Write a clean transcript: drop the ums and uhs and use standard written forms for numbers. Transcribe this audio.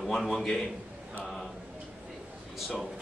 Won one game. So.